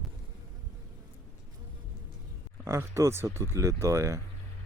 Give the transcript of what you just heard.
А хто це тут літає?